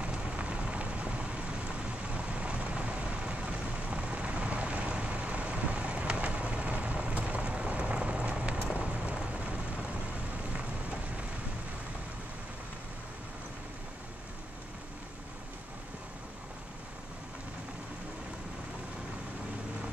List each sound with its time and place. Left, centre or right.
0.0 s rain: right